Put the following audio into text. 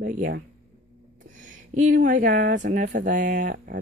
But yeah. Anyway, guys, enough of that. I